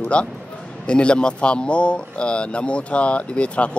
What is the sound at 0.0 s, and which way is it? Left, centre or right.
Speech, left.